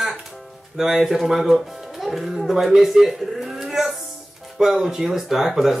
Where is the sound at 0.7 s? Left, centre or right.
Centre.